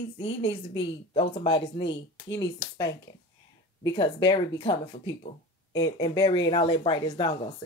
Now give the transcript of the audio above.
He needs to be on somebody's knee. He needs a spanking because Barry be coming for people. And Barry ain't all that bright as Don gonna say.